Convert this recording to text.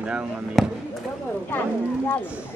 Un amigo.